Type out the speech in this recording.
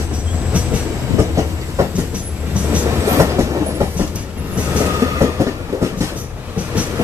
(no speech)